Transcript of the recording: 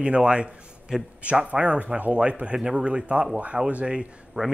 You know, I had shot firearms my whole life, but had never really thought, well, how is a Remington